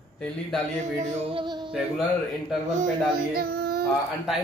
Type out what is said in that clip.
Daily डालिए video, regular interval पे डालिए, अनटाइम।